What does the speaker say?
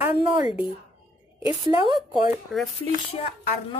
Arnoldii. A flower called Rafflesia.